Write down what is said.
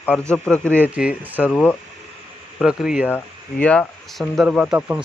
अर्ज प्रक्रियेची सर्व प्रक्रिया या संदर्भात आपण.